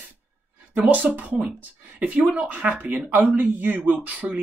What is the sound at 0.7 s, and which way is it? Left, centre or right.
Speech, right.